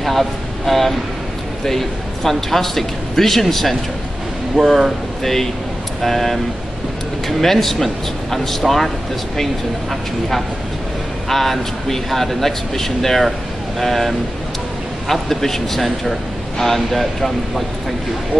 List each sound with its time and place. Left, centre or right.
0.0 s a man's voice: centre
4.6 s speech: right
5.2 s a man's voice: centre
11.2 s a man's voice: centre